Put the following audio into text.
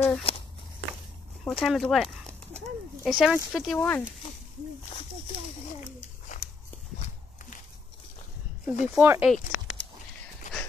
What time is what? It's 7:51. Before 8.